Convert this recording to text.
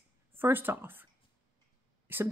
First off,